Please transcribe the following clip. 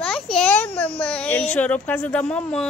Você, mamãe. Ele chorou por causa da mamãe.